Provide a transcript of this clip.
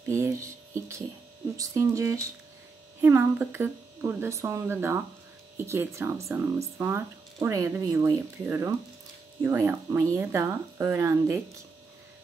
1, 2, 3 zincir. Hemen bakın burada sonda da ikili trabzanımız var. Oraya da bir yuva yapıyorum. Yuva yapmayı da öğrendik.